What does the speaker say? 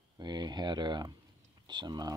We had some